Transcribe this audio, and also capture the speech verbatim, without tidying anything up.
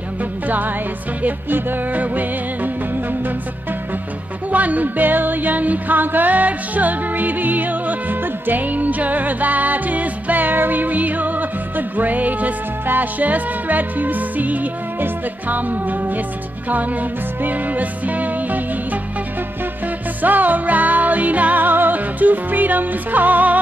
Dies if either wins. One billion conquered should reveal the danger that is very real. The greatest fascist threat you see is the communist conspiracy. So rally now to freedom's call.